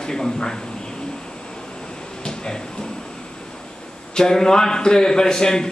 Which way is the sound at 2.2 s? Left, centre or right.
Centre.